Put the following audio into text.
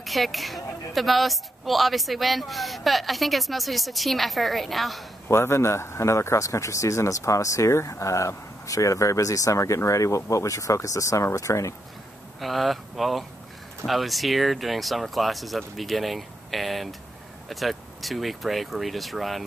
Kick the most will obviously win, but I think it's mostly just a team effort right now. Well, Evyn, another cross-country season is upon us here. I'm sure you had a very busy summer getting ready. What was your focus this summer with training? Well, I was here doing summer classes at the beginning, and I took a 2-week break where we just run.